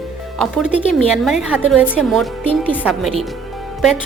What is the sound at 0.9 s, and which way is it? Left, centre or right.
A woman's voice, centre.